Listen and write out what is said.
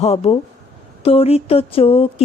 ভব তরিত চোখ।